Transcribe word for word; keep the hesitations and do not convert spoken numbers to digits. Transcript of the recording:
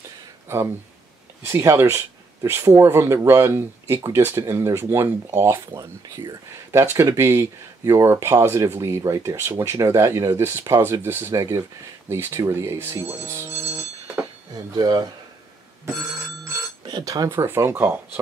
Um, you see how there's, there's four of them that run equidistant, and there's one off one here. That's gonna be your positive lead right there. So once you know that, you know this is positive, this is negative, and these two are the A C ones. And, uh, bad time for a phone call. Sorry.